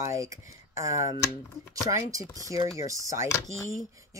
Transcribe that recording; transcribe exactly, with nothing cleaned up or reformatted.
Like, um, trying to cure your psyche. You